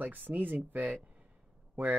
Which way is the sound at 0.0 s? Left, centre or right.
Right.